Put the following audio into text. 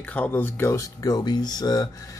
Call those ghost gobies.